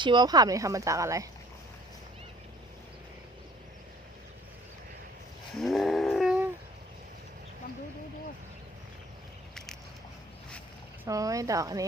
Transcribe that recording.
ชีวภาพนี่ทำมาจากอะไร ลองดูดูดู โอ้ยดอกอันนี้